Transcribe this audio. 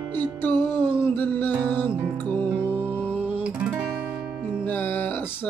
Ito ang dalangin ko, inaasa.